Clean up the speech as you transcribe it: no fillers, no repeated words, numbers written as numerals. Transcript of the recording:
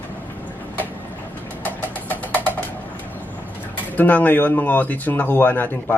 Ito na ngayon mga otits yung nakuha natin.